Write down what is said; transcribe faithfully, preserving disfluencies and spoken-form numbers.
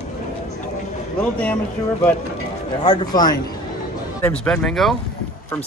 A little damage to her, but they're hard to find. My name's Ben Mingo from